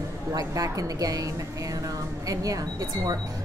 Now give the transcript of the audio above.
Like back in the game, and yeah, it's more.